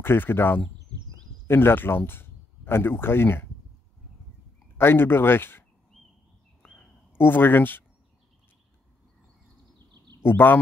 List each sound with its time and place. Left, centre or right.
0.0 s speech: left
4.7 s speech: left
7.2 s speech: left
10.2 s speech: left